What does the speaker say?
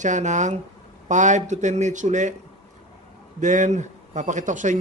Siya ng 5 to 10 minutes uli. Then, papakita ko sa inyo.